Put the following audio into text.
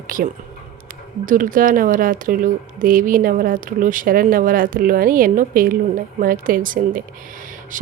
ముఖ్యం. దుర్గా నవరాత్రులు, దేవీ నవరాత్రులు, శరన్నవరాత్రులు అని ఎన్నో పేర్లు ఉన్నాయి, మనకు తెలిసిందే.